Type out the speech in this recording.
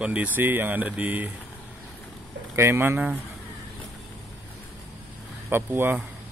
Kondisi yang ada di Kaimana, Papua.